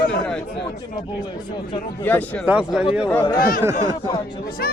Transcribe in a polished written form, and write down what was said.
Я ще раз Та згоріла.